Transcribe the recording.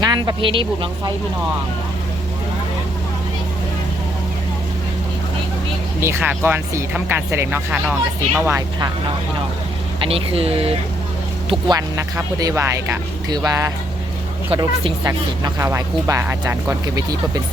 งานประเพณีบุญบั้งไฟพี่น้อง นี่ค่ะก่อนสีทำการแสดงเนาะค่ะน้องกับสีมาไหว้พระเนาะพี่น้อง อันนี้คือทุกวันนะคะผู้ใดไหว้กะถือว่าเคารพสิ่งศักดิ์สิทธิ์เนาะค่ะไหว้ครูบาอาจารย์ก่อนขึ้นเวทีเพื่อเป็น